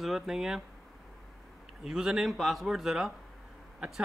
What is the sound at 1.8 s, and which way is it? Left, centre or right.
Speech, centre.